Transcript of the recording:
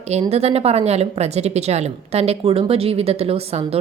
എന്ത് തന്നെ പറഞ്ഞാലും പ്രചരിപ്പിച്ചാലും തന്റെ കുടുംബജീവിതത്തിലോ.